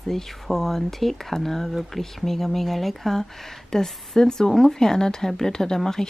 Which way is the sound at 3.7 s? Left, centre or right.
Centre.